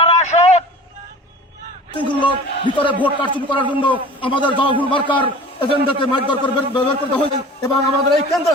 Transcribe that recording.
লোক ভিতরে ভোট কারচুপি করার জন্য আমাদের জবাফুল মার্কার এজেন্টদেরকে মারধর করে বের করতে হয়েছে এবং আমাদের এই কেন্দ্রে।